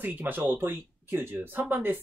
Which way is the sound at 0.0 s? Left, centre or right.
Right.